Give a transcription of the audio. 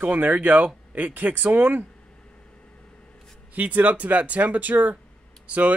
On, there you go. It kicks on, heats it up to that temperature. So